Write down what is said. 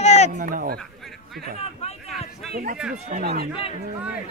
Aufeinander auf. Super.